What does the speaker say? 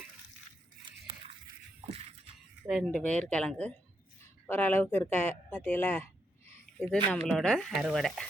ரெண்டு பேர் கிழங்கு ஓரளவுக்கு இருக்கா பார்த்தீங்களா? இது நம்மளோட அறுவடை.